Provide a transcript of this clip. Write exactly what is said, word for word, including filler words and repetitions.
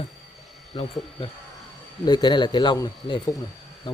Long Phụng đây. Đây cái này là cái long này, cái này phụng này.